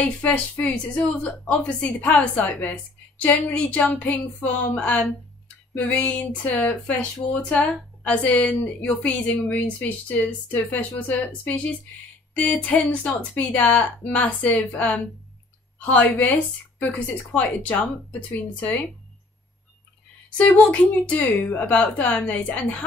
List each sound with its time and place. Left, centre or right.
0.2 s speech: left
12.6 s speech: left
20.2 s speech: left